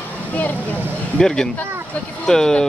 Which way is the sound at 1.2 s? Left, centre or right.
Centre.